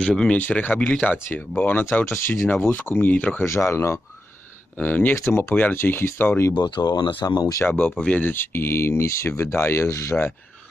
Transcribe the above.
Żeby mieć rehabilitację, bo ona cały czas siedzi na wózku, mi jej trochę żal, no. Nie chcę opowiadać jej historii, bo to ona sama musiałaby opowiedzieć i mi się wydaje, że